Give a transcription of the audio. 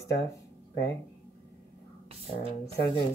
Stuff, okay? Something.